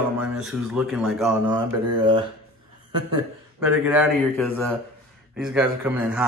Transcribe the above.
Gallimimus who's looking like, oh no, I better get out of here because these guys are coming in hot.